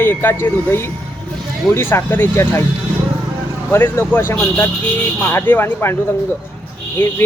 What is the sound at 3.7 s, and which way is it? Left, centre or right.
Speech, left.